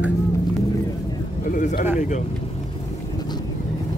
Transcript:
Oh, look, there's an anime girl.